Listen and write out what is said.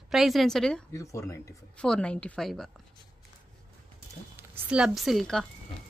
Price ಏನು sir ಇದು? ಇದು 495. 495. ಸ್ಲಬ್ ಸಿಲ್ಕಾ?